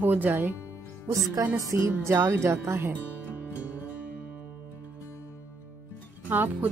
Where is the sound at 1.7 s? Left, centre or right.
Right.